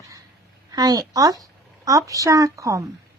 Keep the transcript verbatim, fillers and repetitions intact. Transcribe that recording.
ให้ออฟชาคอม